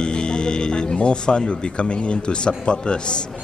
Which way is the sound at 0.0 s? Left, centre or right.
Left.